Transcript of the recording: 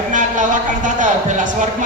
આટલા વાખાણ થતા હોય, પેલા સ્વર્ગમાં.